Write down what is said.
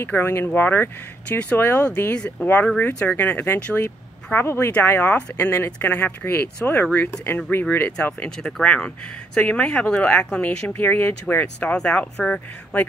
Growing in water to soil, these water roots are going to eventually probably die off, and then it's going to have to create soil roots and reroot itself into the ground. So you might have a little acclimation period to where it stalls out for like